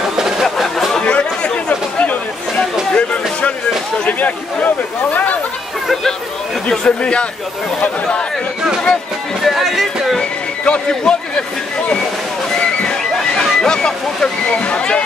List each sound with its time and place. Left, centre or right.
0.2 s a sound: centre
1.0 s chatter: left
2.9 s music: left
4.0 s a sound: left
6.7 s a man's voice: centre
9.4 s music: centre
10.6 s a man's voice: centre
12.5 s slosh: centre